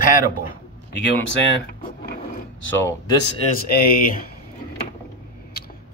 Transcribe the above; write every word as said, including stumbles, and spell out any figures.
Compatible. You get what I'm saying? So this is a